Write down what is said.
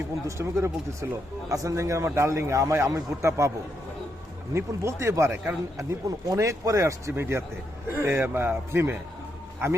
নিপুণ দুষ্টুমি করে বলতেছিল, হাসান জাহাঙ্গীর আমার ডার্লিং, আমি ভোটটা পাবো। নিপুণ বলতেই পারে, কারণ নিপুণ অনেক পরে আসছে মিডিয়াতে, ফিল্মে। আমি।